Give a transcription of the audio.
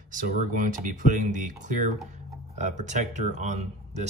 So we're going to be putting the clear protector on this.